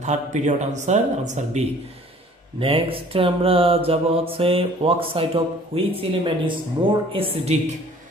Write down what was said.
Third period answer, answer B. Next আমরা যাব হচ্ছে oxide of which element is more acidic.